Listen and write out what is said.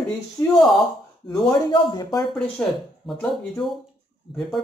Ratio of lowering of vapour pressure, मतलब ये जो वेपर।